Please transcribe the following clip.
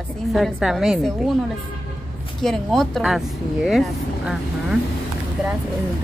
Así no les parece uno, les quieren otro. Así es. Así. Ajá. Gracias.